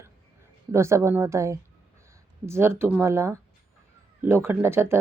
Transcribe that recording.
डोसा बनवत आहे. जर तुम्हाला लोखंडाच्या.